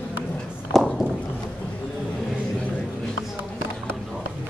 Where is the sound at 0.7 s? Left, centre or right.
Centre.